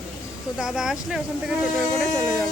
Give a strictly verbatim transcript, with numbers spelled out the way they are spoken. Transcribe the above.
তো দাদা আসলে ওখান থেকে টোটোয় করে চলে যাবো।